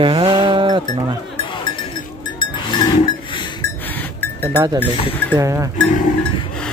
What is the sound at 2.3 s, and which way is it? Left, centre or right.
Livestock, centre.